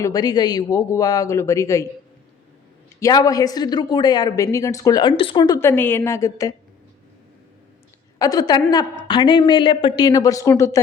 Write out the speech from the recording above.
ಬರಿಗೈ, ಹೋಗುವಾಗಲೂ ಬರಿಗೈ. ಯಾವ ಹೆಸರಿದ್ರೂ ಕೂಡ ಯಾರು ಬೆನ್ನಿಗಂಟಿಸ್ಕೊಳ್ಳ ಅಂಟಿಸ್ಕೊಂಡ್ರು ತಾನೇ ಏನಾಗುತ್ತೆ? ಅಥವಾ ತನ್ನ ಹಣೆ ಮೇಲೆ ಪಟ್ಟಿಯನ್ನು ಬರ್ಸ್ಕೊಂಡ್ರು.